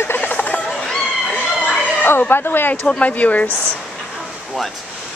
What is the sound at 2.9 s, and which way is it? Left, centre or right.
Speech, left.